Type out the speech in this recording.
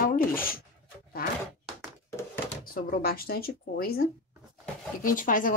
O lixo, tá? Sobrou bastante coisa. O que que a gente faz agora?